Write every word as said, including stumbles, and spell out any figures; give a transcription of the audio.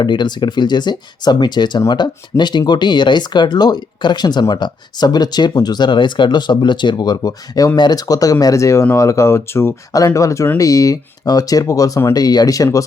Details ఇక్కడ fill చేసి submit చేయొచ్చు అనమాట. నెక్స్ట్ ఇంకోటి రైస్ కార్డులో కరెక్షన్స్ అనమాట. సభ్యుల చేర్పు చూసారా, రైస్ కార్డులో సభ్యుల చేర్పు కొరకు ఏమో మ్యారేజ్, కొత్తగా మ్యారేజ్ అయిన వాళ్ళు కావచ్చు, అలాంటి వాళ్ళు చూడండి ఈ ఆ, చేర్పు కోసం అంటే ఈ అడిషన్ కోసం.